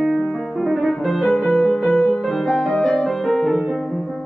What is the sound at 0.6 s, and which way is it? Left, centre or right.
Music, centre.